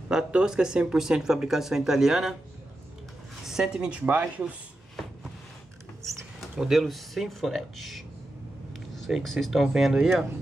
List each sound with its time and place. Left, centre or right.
0.1 s speech: centre
3.4 s a woman's voice: centre
6.4 s speech: centre